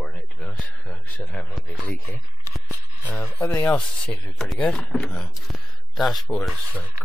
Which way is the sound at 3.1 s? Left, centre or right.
Left.